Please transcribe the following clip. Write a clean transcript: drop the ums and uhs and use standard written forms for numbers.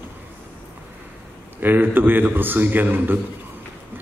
7-8 പേര് പ്രസംഗിക്കാനുമുണ്ട്.